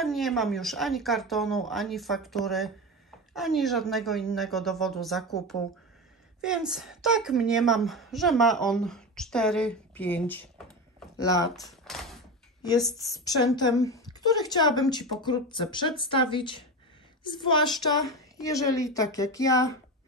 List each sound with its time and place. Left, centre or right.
0.0 s a woman's voice: centre